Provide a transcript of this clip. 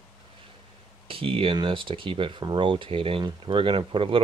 key in this to keep it from rotating. We're going to put a little